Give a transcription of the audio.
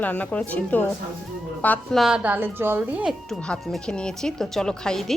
রান্না করেছি, তো পাতলা ডালের জল দিয়ে একটু ভাত মেখে নিয়েছি। তো চলো খাইয়ে দিই।